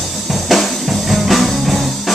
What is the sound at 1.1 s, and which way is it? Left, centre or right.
Music, centre.